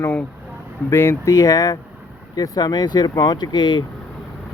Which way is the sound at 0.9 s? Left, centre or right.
Left.